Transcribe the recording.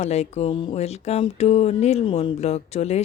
আলাইকুম, welcome to Nilmon blog. চলে।